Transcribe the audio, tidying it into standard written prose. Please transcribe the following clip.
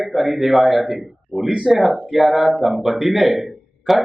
કરી દેવાઈ હતી. પોલીસે હત્યારા દંપતીને.